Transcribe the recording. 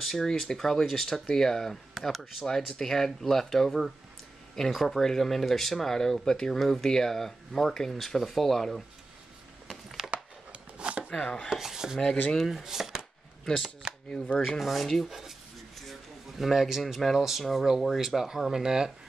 Series. They probably just took the upper slides that they had left over and incorporated them into their semiauto, but they removed the markings for the full auto. Now, the magazine. This is the new version, mind you. The magazine's metal, so no real worries about harming that.